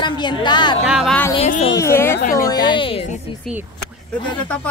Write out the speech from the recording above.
Ambientar. Cabal, eso. Sí, eso es. Sí.